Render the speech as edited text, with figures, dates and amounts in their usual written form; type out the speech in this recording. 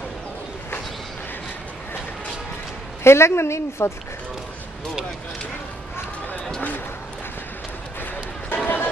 هي اللجنة منين من فضلك؟